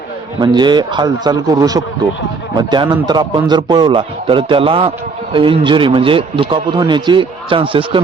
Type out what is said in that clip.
म्हणजे हालचाल करू शकतो. मग त्यानंतर आपण जर पळवला तर त्याला इंजुरी म्हणजे दुखापत होण्याची चान्सेस कमी.